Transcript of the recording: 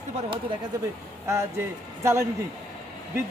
পারে হয়তো দেখা যাবে যে জ্বালানি নেই।